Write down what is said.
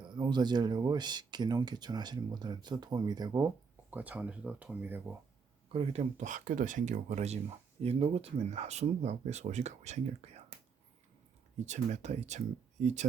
농사 지으려고 귀농 귀촌하시는 분들한테도 도움이 되고 국가 차원에서도 도움이 되고 그렇게 되면 또 학교도 생기고 그러지 뭐. 이 정도 같으면 한 20가구에서 50가구 생길 거야. 2000m, 2000,